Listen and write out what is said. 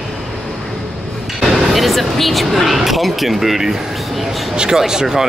It is a peach booty. Pumpkin booty. Peach. Just got